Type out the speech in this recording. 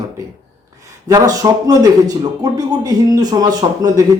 যারা স্বপ্ন দেখেছিল, কোটি কোটি হিন্দু সমাজ স্বপ্ন দেখেছিল।